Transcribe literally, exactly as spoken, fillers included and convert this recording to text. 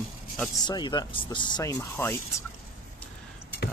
I'd say that's the same height.